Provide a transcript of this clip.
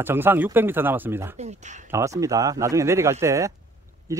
정상 600m 남았습니다. 600m. 나왔습니다. 나중에 내려갈 때.